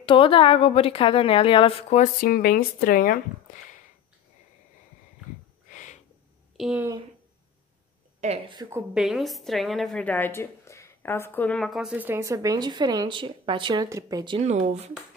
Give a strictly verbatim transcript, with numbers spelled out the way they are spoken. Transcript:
Toda a água boricada nela e ela ficou assim, bem estranha. E... é, ficou bem estranha, na verdade. Ela ficou numa consistência bem diferente. Bati no tripé de novo.